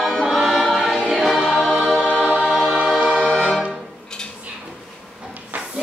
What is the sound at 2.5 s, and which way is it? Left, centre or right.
Choir, centre.